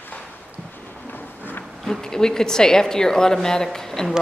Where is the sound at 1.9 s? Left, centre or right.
Centre.